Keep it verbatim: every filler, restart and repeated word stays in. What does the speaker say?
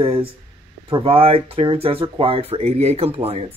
Says provide clearance as required for A D A compliance.